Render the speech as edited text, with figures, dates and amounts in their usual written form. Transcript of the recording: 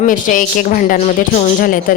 मिरच्या एक एक भांड्यांमध्ये ठेवून झाल्या तर.